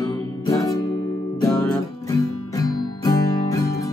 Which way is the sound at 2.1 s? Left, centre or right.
Centre.